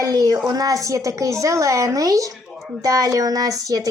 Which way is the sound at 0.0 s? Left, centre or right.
Right.